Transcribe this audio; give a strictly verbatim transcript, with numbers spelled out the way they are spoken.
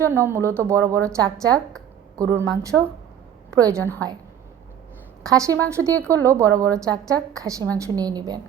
জন্য মূলত বড় বড় চাক চাক গরুর মাংস প্রয়োজন হয়। খাসির মাংস দিয়ে করলেও বড় বড় চাক চাক খাসি মাংস নিয়ে নেবেন।